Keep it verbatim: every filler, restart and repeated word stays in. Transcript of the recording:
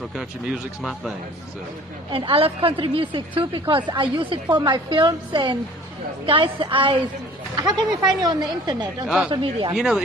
Country music's my thing. So. And I love country music too because I use it for my films. And guys, I how can we find you on the internet, on social media? You know, the